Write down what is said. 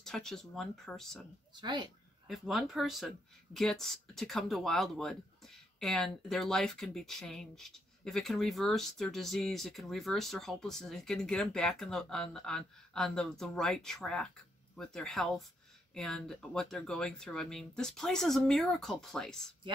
Touches one person. That's right. If one person gets to come to Wyldewood and their life can be changed, if it can reverse their disease, it can reverse their hopelessness, it can get them back on the right track with their health and what they're going through. I mean, this place is a miracle place.